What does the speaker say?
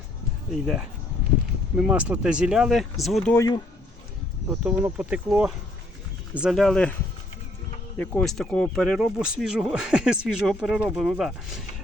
Йде. Ми масло те зіляли з водою, бо то воно потекло. Заляли якогось такого переробу свіжого, свіжого переробу, ну да.